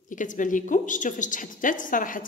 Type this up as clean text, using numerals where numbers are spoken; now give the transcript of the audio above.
كي كتبان لكم شفتوا فاش تحددات صراحة.